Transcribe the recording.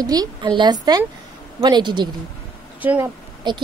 Degree and less than 180 degree. Children,